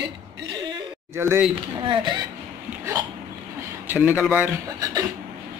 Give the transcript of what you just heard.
जल्दी चल निकल बाहर।